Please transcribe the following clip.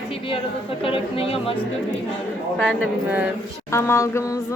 Bir arada takarak neyi amaçlıyor bilmiyorum. Ben de bilmiyorum. Amalgamımızın.